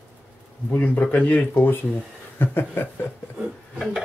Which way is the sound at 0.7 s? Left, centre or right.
Left.